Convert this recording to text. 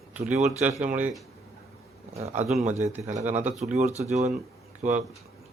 चुलीवरचे असल्यामुळे अजून मजा येते खायला, कारण आता चुलीवरचं जेवण किंवा.